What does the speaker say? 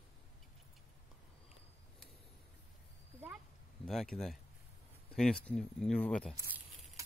Кидать? Да, кидай. Только не в это.